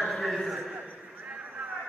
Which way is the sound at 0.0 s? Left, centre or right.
Centre.